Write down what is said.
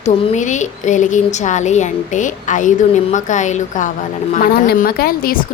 9 వెలిగించాలి అంటే 5 నిమ్మకాయలు కావాలన్నమాట. మనం నిమ్మకాయలు తీసుకు.